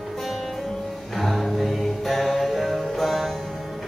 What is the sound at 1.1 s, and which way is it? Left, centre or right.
Music, centre.